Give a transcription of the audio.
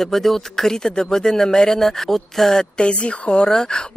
Да бъде открита, да бъде намерена от тези хора.